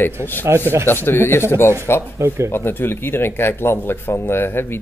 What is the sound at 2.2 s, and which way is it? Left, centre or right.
Speech, right.